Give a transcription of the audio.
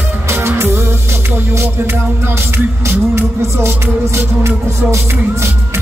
First I saw you walking down that street, you looking so good, I said you looking so sweet.